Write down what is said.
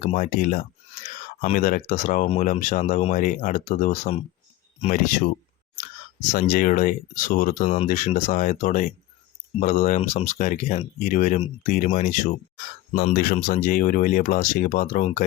മാറ്റിയില്ല. അമിത രക്തസ്രാവം മൂലം ശാന്തകുമാരി അടുത്ത ദിവസം മരിച്ചു. സഞ്ജയുടെ സുഹൃത്ത് നന്ദീഷിന്റെ സഹായത്തോടെ മൃതദേഹം സംസ്കരിക്കാൻ ഇരുവരും തീരുമാനിച്ചു. നന്ദീഷും സഞ്ജയും ഒരു വലിയ പ്ലാസ്റ്റിക് പാത്രവും.